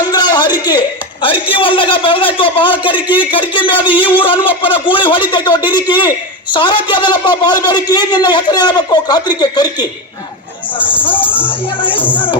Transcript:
ಅಂದ್ರ ಹರಿಕೆ ಹರಿಕೆ ಹೊಲ್ದಾಗ ಬೆಳೆದಾಯ್ತು ಬಾಳ ಕರಿಕಿ ಕರಿಕಿ ಮ್ಯಾದ ಈ ಊರ ಹನುಮಪ್ಪನ ಗೂಳಿ ಹೊಡಿತೈತೋ ಡಿರಿಕಿ ಸಾರಥ್ಯದಲ್ಲಪ್ಪ ಬಾಳ ಬೆರಿಕಿ ನಿನ್ನ ಹೆಸರು ಹೇಳ್ಬೇಕು ಕಾತ್ರಿಕೆ ಕರಿಕಿ.